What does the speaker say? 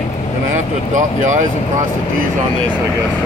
And I have to dot the I's and cross the T's on this, I guess.